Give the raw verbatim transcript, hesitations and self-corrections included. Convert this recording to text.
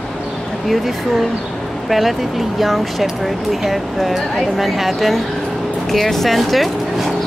A beautiful, relatively young shepherd we have uh, at the Manhattan Care Center.